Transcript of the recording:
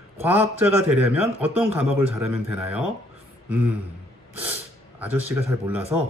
과학자가 되려면 어떤 과목을 잘하면 되나요? 아저씨가 잘 몰라서.